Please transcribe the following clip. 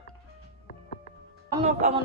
I don't know if I want.